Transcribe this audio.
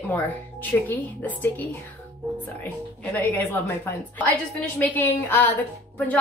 More tricky, the sticky. Sorry, I know you guys love my puns. I just finished making the Punjabi.